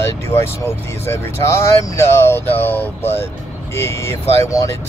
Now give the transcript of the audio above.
Do I smoke these every time? No, but if I wanted